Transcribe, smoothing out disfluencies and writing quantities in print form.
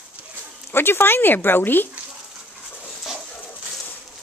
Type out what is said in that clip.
What'd you find there, Brody?